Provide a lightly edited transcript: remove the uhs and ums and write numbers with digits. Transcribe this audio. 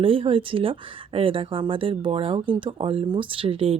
হয়েছিল। আর দেখো আমাদের বড়াও কিন্তু অলমোস্ট রেডি।